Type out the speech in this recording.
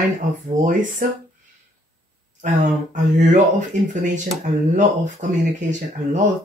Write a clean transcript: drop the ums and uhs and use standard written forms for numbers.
Of voice, a lot of information, a lot of communication, a lot of